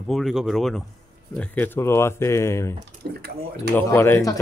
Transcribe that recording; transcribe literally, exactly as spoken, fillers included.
Público, pero bueno, es que esto lo hace los cuarenta.